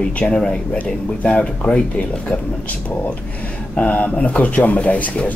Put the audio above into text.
Regenerate Reading without a great deal of government support. And of course John Madejski has